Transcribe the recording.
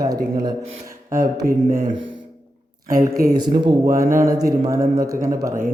കാര്യങ്ങൾ, പിന്നെ അയാൾ കേസിന് പോകാനാണ് തീരുമാനം എന്നൊക്കെ ഇങ്ങനെ പറയും.